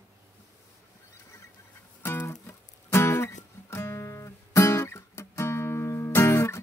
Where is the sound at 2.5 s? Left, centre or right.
Left.